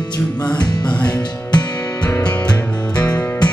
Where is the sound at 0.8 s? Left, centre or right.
Centre.